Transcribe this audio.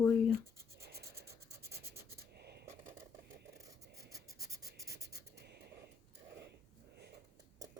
Boyuyor.